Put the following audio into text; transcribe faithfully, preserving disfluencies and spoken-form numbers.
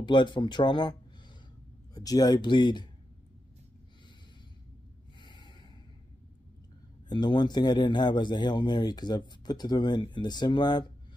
Blood from trauma, a G I bleed. And the one thing I didn't have is a Hail Mary, because I've put them in, in the sim lab.